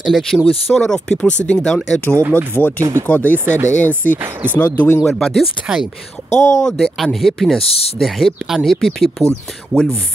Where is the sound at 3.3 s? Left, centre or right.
Right.